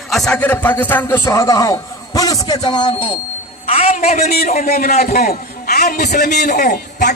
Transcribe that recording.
असाकिर पाकिस्तान के शुहदा हों, पुलिस के जवान हों, आम मोमिनीन हो, मोमिनात हो, आम मुस्लिमीन हो।